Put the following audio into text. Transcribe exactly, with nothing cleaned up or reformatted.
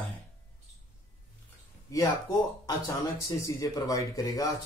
है। ये आपको अचानक से चीजें प्रोवाइड करेगा।